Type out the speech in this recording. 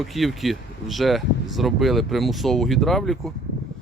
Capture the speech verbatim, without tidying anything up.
Сороківки вже зробили примусову гідравліку.